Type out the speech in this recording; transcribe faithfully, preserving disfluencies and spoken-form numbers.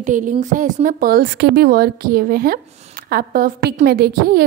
Detailings है, इसमें pearls के भी वर्क किए हुए हैं। आप पिक में देखिए, ये।